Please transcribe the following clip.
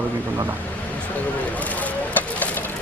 কিন্তু ওনাটা।